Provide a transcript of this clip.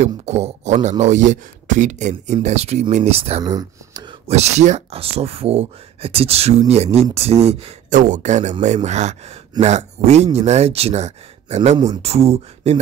Kɔ ɔna na ɔyɛ Trade and Industry Minister no. Wahyia asɔfoɔ atitiriw ne anintini wɔ Ghana man mu ha, na wei nyinaa gyina n'anammɔntuo ne.